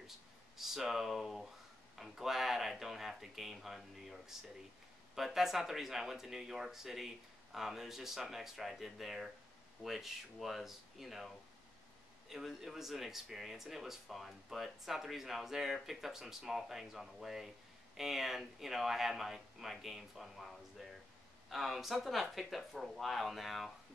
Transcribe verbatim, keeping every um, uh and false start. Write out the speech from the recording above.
So I'm glad I don't have to game hunt in New York City. But that's not the reason I went to New York City. Um, it was just something extra I did there, which was, you know, it was it was an experience and it was fun. But it's not the reason I was there. Picked up some small things on the way, and you know, I had my, my game fun while I was there. Um, something I've picked up for a while now.